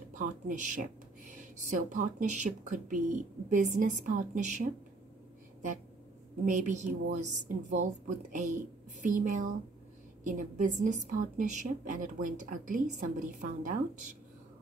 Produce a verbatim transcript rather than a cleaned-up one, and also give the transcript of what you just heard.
Partnership. So partnership could be business partnership, that maybe he was involved with a female in a business partnership and it went ugly, somebody found out.